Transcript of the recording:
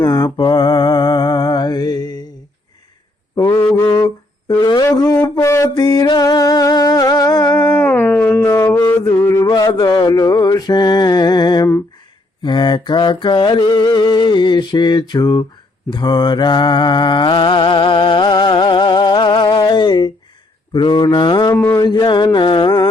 পায়। ওগো রঘুপতি রাম নব দুর্বাদল শ্যাম, একাকারে এসেছ ধরায়, প্রণাম জানা।